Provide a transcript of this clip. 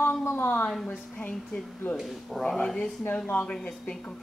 Along the line was painted blue. Right. And it is no longer, it has been completely.